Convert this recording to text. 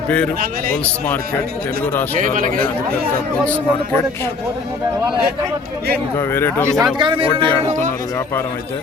పేరు bulls market, Telugu రాష్ట్రాల్లోనే అతిపెద్ద bulls market. ఇంకా వేరే పోటీ ఆడుతున్నారు వ్యాపారం అయితే.